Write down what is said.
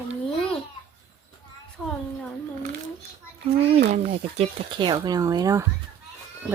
มี สองหนอนบ่มี โอ้ยยามใดก็เจ็บแต่แขวพี่น้องเอ้ยเนาะ